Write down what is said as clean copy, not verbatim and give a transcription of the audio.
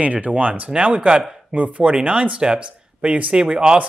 Change it to 1. So now we've got move 49 steps, but you see we also